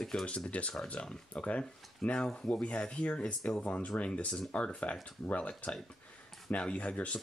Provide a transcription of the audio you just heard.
It goes to the discard zone, okay? Now, what we have here is Illvon's Ring. This is an artifact relic type. Now, you have your